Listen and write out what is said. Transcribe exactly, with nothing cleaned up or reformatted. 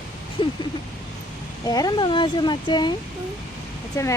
വേറെന്തോന്നാ അച്ഛൻ? അച്ഛൻ.